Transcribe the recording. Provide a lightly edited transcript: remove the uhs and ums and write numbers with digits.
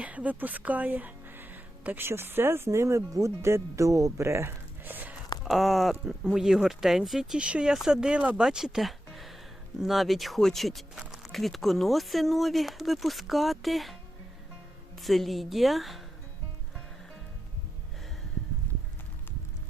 Випускає. Так що все з ними буде добре. А мої гортензії, ті, що я садила, бачите, навіть хочуть квітконоси нові випускати. Це Лідія.